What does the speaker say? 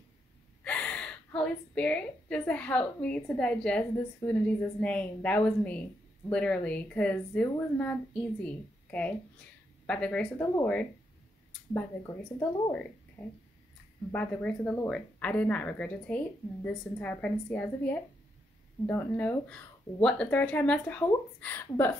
Holy Spirit, just help me to digest this food in Jesus' name. That was me, literally, because it was not easy, okay? By the grace of the Lord, by the grace of the Lord, okay? By the grace of the Lord, I did not regurgitate this entire pregnancy as of yet. Don't know what the third trimester holds, but